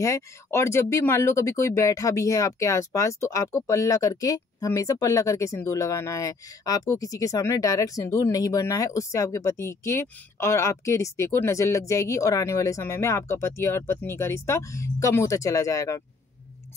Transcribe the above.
है। और जब भी मान लो कभी कोई बैठा भी है आपके आसपास तो आपको पल्ला करके, हमेशा पल्ला करके सिंदूर लगाना है। आपको किसी के सामने डायरेक्ट सिंदूर नहीं भरना है, उससे आपके पति के और आपके रिश्ते को नज़र लग जाएगी और आने वाले समय में आपका पति और पत्नी का रिश्ता कम होता चला जाएगा।